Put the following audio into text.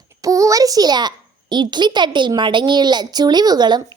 പൂവരശില ഇഡ്ലിത്തട്ടിൽ മടങ്ങിയുള്ള ചുളിവുകളും.